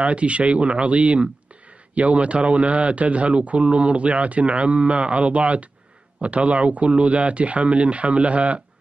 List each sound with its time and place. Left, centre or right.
0.0 s speech: right